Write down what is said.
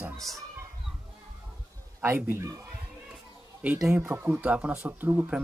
I believe ଏଇଟା ହିଁ ପ୍ରକୃତ। ଆପଣ ଶତ୍ରୁକୁ ପ୍ରେମ।